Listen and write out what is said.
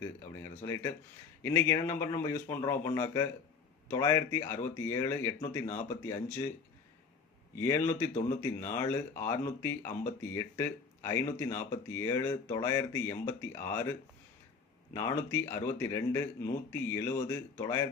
அப்படிங்கிறத சொல்லிட்டு இன்றைக்கி என்ன நம்பர் நம்ம யூஸ் பண்ணுறோம் அப்படின்னாக்க 967 845 794 658 547 986 462 170.